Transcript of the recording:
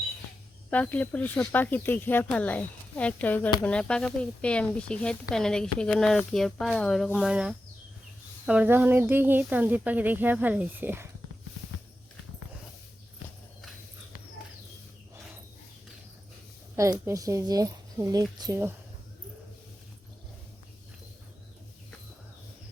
পাকলে পরে সব পাখিতে খেয়ে ফেলায়, একটা ওই করে না। পাকা পেঁপে আমি বেশি খাইতে পারি না দেখি, সেখানে আর কি আর পাড়া ওইরকম হয় না। আবার যখন দেখি তখন দিয়ে পাখিতে খেয়ে ফেলাইছে। আর পাশে যে লিচু।